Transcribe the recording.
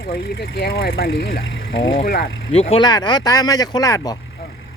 ก็ยีไปแกงไว้บ้านหลิงแหละ อ๋อ อยู่โคราช อยู่โคราชอ๋อตามาจากโคราชบ่ เออ